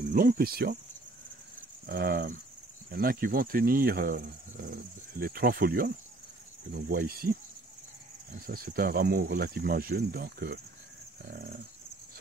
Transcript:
Long pétiole. Il y en a qui vont tenir les trois folioles que l'on voit ici. Ça, c'est un rameau relativement jeune, donc.